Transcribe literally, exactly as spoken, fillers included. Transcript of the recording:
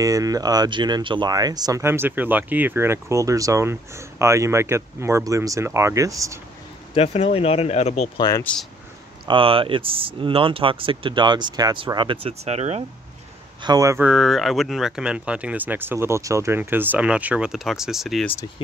In uh, June and July. Sometimes if you're lucky, if you're in a cooler zone, uh, you might get more blooms in August. Definitely not an edible plant. Uh, it's non-toxic to dogs, cats, rabbits, et cetera. However, I wouldn't recommend planting this next to little children because I'm not sure what the toxicity is to humans.